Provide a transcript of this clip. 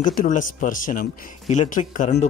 വേഗത്തിലുള്ള സ്പർശനം electric current.